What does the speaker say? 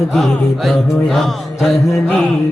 দয়া জাহানি।